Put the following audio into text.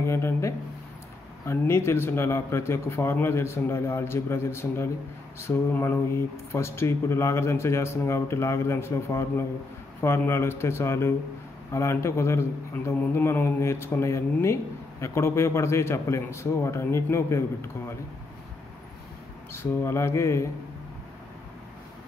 ఏంటంటే అన్నీ తెలిసి ఉండాలి, ప్రతి ఒక్క ఫార్ములా తెలిసి ఉండాలి, ఆల్జిబ్రా తెలిసి ఉండాలి. సో మనం ఈ ఫస్ట్ ఇప్పుడు లాగరిథమ్సే చేస్తున్నాం కాబట్టి లాగరిథమ్స్లో ఫార్ములాలు వస్తే చాలు అలా అంటే కుదరదు. అంతకుముందు మనం నేర్చుకున్నవన్నీ ఎక్కడ ఉపయోగపడతాయో చెప్పలేము. సో వాటన్నిటినీ ఉపయోగపెట్టుకోవాలి. సో అలాగే.